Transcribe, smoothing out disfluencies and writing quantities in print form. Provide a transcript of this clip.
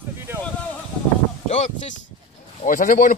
Joo, siis oishan se voinut.